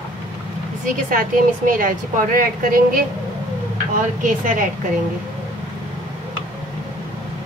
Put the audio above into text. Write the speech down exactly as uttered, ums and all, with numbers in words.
इसी के साथ ही हम इसमें इलायची पाउडर ऐड करेंगे और केसर ऐड करेंगे।